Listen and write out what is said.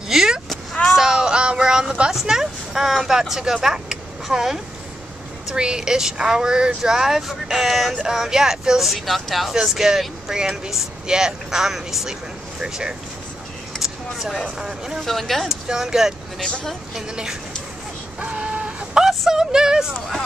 Yeah. So we're on the bus now. I'm about to go back home. 3-ish hour drive, and yeah, it feels knocked out. Feels good. We're gonna be, yeah, I'm gonna be sleeping for sure. So you know, feeling good. Feeling good. In the neighborhood. In the neighborhood. Awesomeness.